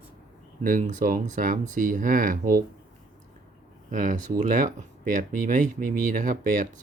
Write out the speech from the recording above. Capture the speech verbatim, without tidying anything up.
หนึ่ง สอง สาม สี่ ห้า หก อ่าศูนย์แล้ว แปด มีไหมไม่มีนะครับ แปด